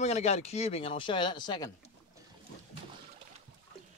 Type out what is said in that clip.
We're going to go to cubing, and I'll show you that in a second.